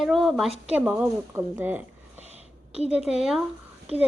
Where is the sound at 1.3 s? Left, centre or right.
Centre.